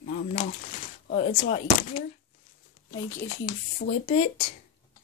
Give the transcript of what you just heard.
No, it's a lot easier. Like if you flip it.